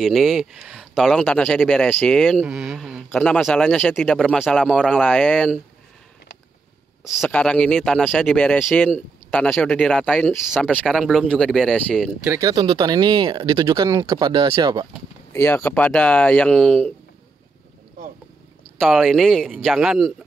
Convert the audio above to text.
Ini tolong tanah saya diberesin, karena masalahnya saya tidak bermasalah sama orang lain. Sekarang ini tanah saya diberesin, tanah saya udah diratain, sampai sekarang belum juga diberesin. Kira-kira tuntutan ini ditujukan kepada siapa, Pak? Ya kepada yang tol ini, jangan.